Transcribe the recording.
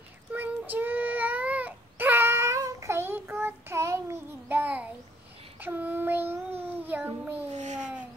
มันเชื่อแท้ใครก็แท้ไม่ได้ ทำไม ยอมไม่ง่าย